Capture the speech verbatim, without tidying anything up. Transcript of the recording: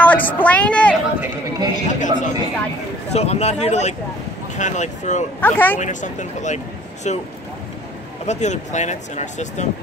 I'll explain it. So I'm not here to like kind of like throw Okay. a coin or something, but like, so about the other planets in our system.